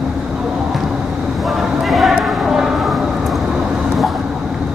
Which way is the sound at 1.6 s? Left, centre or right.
Centre.